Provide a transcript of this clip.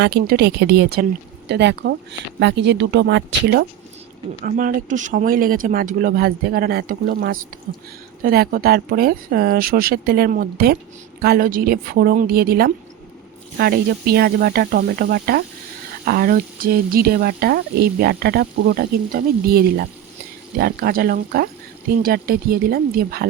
কিন্তু রেখে দিয়েছেন। তো দেখো বাকি যে দুটো মাছ ছিল, আমার একটু সময় লেগেছে মাছগুলো ভাজতে, কারণ এতগুলো মাছ তো। তো দেখো তারপরে সর্ষের তেলের মধ্যে কালো জিরে ফোড়ন দিয়ে দিলাম, আর এই যে পেঁয়াজ বাটা, টমেটো বাটা, আর হচ্ছে জিরে বাটা, এই বাটাটা পুরোটা কিন্তু আমি দিয়ে দিলাম। আর কাঁচা লঙ্কা 3-4টে দিয়ে দিলাম, দিয়ে ভালো।